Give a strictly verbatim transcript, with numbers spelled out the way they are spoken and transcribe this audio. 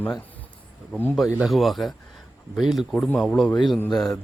ரொம்ப இலகுவாக, வெயில் கொடுமை, அவ்வளோ வெயில் இந்த.